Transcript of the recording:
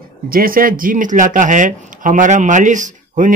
जैसे जी मिचलाता है हमारा मालिश होने।